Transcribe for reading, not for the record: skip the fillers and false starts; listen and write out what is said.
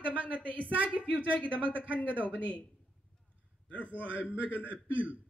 ꯗꯃꯛ ꯅꯠꯇꯦ, ꯏꯁꯥꯒꯤ future ꯒꯤꯗꯃꯛꯇ ꯈꯟꯒꯗꯧꯕꯅꯤ꯫ Therefore, I make an appeal.